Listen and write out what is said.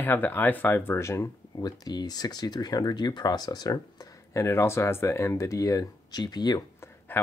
I have the i5 version with the 6300U processor, and it also has the NVIDIA GPU.